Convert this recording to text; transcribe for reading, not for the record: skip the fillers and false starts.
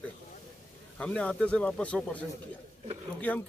हमने आते से वापस 100% किया, क्योंकि हम।